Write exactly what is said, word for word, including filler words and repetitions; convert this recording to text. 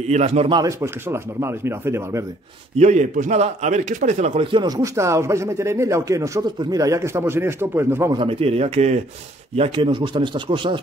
Y las normales, pues que son las normales, mira, Fede Valverde. Y oye, pues nada, a ver, ¿qué os parece la colección? ¿Os gusta? ¿Os vais a meter en ella o qué? Nosotros, pues mira, ya que estamos en esto, pues nos vamos a meter, ya que, ya que nos gustan estas cosas.